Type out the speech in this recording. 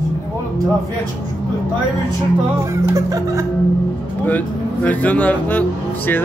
Şimdi oğlum trafiğe çıkmış. Dayı bir çık daha. Özcan haklı şeyler.